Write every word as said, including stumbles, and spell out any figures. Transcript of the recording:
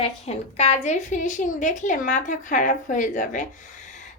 দেখেন, কাজের ফিনিশিং দেখলে মাথা খারাপ হয়ে যাবে।